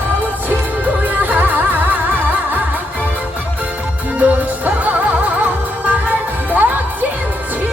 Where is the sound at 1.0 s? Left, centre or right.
Right.